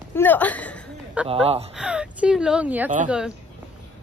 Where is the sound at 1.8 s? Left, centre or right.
Centre.